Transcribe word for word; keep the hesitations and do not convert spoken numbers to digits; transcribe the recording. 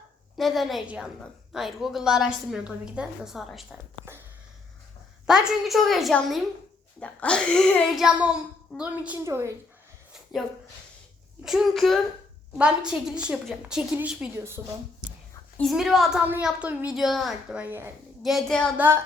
Neden heyecanlı? Hayır, Google'da araştırmıyorum tabii ki de. Nasıl araştırdım? Ben çünkü çok heyecanlıyım. Bir dakika. Heyecanlı olduğum için çok heyecanlıyım. Yok. Çünkü ben bir çekiliş yapacağım. Çekiliş videosu bu. İzmir ve Atan'ın yaptığı bir videodan aklıma geldi. G T A'da.